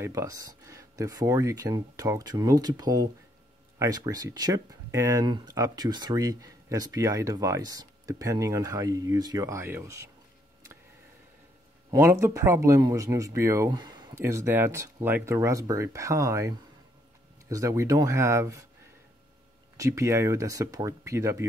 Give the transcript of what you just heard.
Bus. Therefore, you can talk to multiple I2C chip and up to 3 SPI device, depending on how you use your IOs. One of the problems with Noozio is that, like the Raspberry Pi, is that we don't have GPIO that support PWM.